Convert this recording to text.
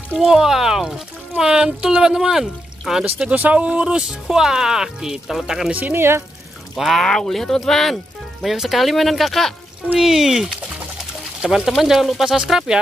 Wow, mantul teman-teman. Ada Stegosaurus. Wah, kita letakkan di sini ya. Wow, lihat teman-teman. Banyak sekali mainan kakak. Wih. Teman-teman jangan lupa subscribe ya.